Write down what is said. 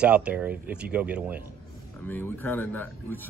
Out there if you go get a win? I mean, we kind of not. We